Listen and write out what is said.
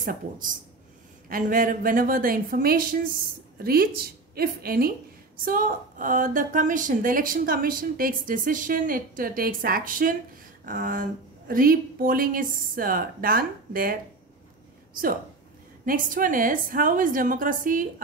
Supports. And whenever the informations reach, if any, so the commission, the election commission takes decision, it takes action, repolling is done there. So next one is, how is democracy